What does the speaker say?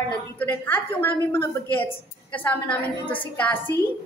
Nandito rin. At yung aming mga bagets, kasama namin dito si Cassie.